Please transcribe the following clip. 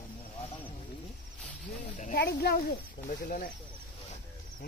Daddy gloves.